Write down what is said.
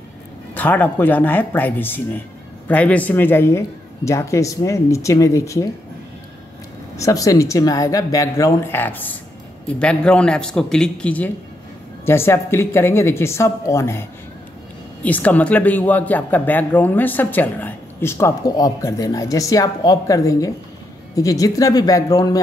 Third, आपको जाना है प्राइवेसी में। प्राइवेसी में जाइए, जाके इसमें नीचे में देखिए, सबसे नीचे में आएगा बैकग्राउंड ऐप्स। ये बैकग्राउंड ऐप्स को क्लिक कीजिए। जैसे आप क्लिक करेंगे देखिए सब ऑन है। इसका मतलब यही हुआ कि आपका बैकग्राउंड में सब चल रहा है। इसको आपको ऑफ कर देना है। जैसे आप ऑफ कर देंगे देखिए जितना भी बैकग्राउंड में।